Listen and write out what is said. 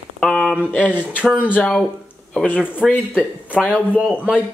As it turns out, I was afraid that FileVault might